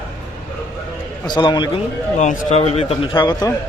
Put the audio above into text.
আসসালামু আলাইকুম, launch travel with আপনি স্বাগত।